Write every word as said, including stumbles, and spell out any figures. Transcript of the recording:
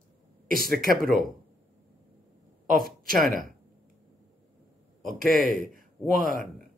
Is the capital of China? Okay, one.